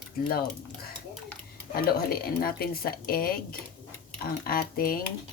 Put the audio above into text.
Itlog. Halo-haliin natin sa egg ang ating